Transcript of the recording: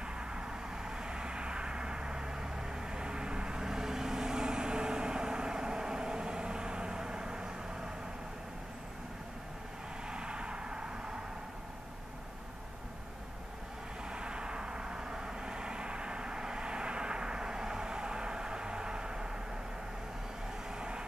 (no speech)